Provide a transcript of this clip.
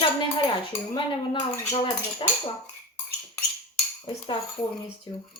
Хоча б не гарячою. У мене вона заледве тепла. Ось так повністю.